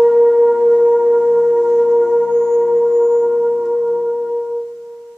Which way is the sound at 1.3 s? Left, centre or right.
Centre.